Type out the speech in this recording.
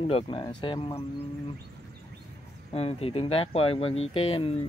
Được nè, xem thì tương tác qua cái.